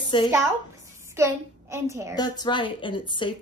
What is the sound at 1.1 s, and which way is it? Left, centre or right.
A woman's voice, centre.